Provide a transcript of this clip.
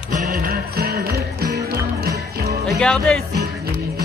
Regardez ici.